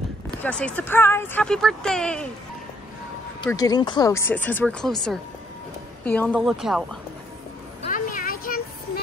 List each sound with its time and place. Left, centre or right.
0.4 s speech: centre
3.3 s speech: centre
7.8 s vehicle: left